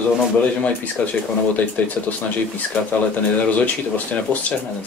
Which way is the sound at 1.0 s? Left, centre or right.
Left.